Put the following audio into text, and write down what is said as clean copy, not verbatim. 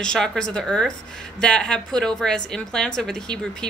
Chakras of the earth that have put over as implants over the Hebrew people.